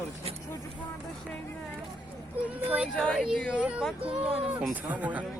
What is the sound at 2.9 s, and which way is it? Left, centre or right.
Speech, centre.